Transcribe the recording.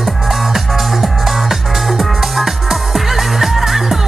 (no speech)